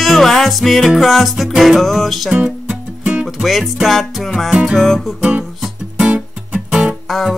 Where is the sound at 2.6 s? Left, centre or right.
Right.